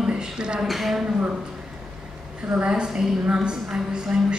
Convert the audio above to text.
English without a care in the world. For the last 18 months, I was languishing.